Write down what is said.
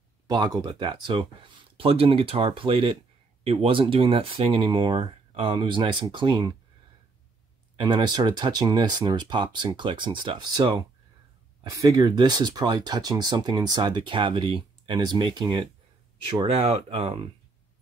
Boggled at that. So plugged in the guitar, played it. It wasn't doing that thing anymore. It was nice and clean. And then I started touching this and there was pops and clicks and stuff. So I figured this is probably touching something inside the cavity and is making it short out.